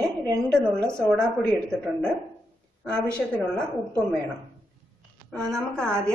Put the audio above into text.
2 നുള്ള് സോഡാപ്പൊടി എടുത്തിട്ടുണ്ട്. ആവശ്യത്തിനുള്ള ഉപ്പും വേണം. നമുക്ക് ആദ്യം